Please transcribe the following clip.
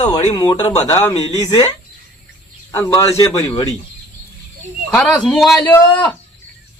વળી મોટર બધા મેલી છે અને બળશે પરી વળી. ખરસ હું આલ્યો.